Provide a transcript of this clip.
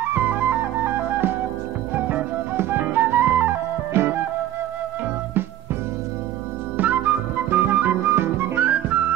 (no speech)